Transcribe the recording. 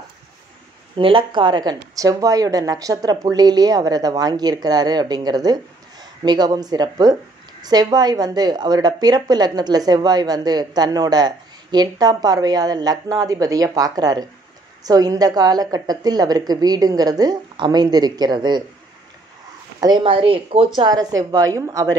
நிலக்காரகன் செவ்வாயோட நட்சத்திர புள்ளியிலேயே அவர் அதை வாங்கியிருக்கிறாரு அப்படிங்கிறது மிகவும் சிறப்பு. செவ்வாய் வந்து அவரோட பிறப்பு லக்னத்தில் செவ்வாய் வந்து தன்னோட 8ஆம் பார்வையாத லக்னாதிபதியை பார்க்குறாரு. ஸோ இந்த காலகட்டத்தில் அவருக்கு வீடுங்கிறது அமைந்திருக்கிறது. அதே மாதிரி கோச்சார செவ்வாயும் அவர்.